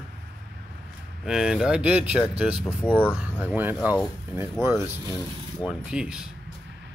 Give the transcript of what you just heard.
And I did check this before I went out, and it was in one piece.